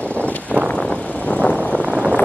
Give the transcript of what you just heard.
(no speech)